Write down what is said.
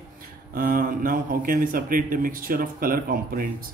Now how can we separate the mixture of color components?